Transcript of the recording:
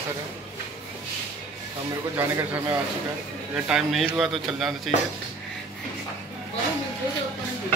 Sir है। अब मेरे को जाने का समय आ चुका है, अगर टाइम नहीं हुआ तो चल जाना चाहिए।